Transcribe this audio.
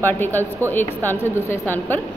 Particles को एक स्थान से दूसरे स्थान पर।